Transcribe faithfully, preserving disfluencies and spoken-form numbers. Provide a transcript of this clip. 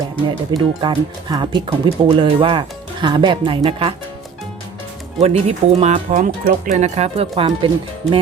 แบบเนี้ยเดี๋ยวไปดูการหาพริกของพี่ปูเลยว่าหาแบบไหนนะคะ วันนี้พี่ปูมาพร้อมครกเลยนะคะ เพื่อความเป็นแม่